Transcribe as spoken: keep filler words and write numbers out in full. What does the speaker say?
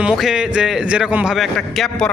মুখে যে যেরকমভাবে একটা ক্যাপ পরা।